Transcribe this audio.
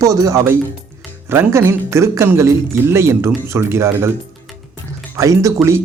இப்போது அவை ரங்கனின் திருக்கண்களில் இல்லை என்றும் சொல்கிறார்கள். 5 குழி.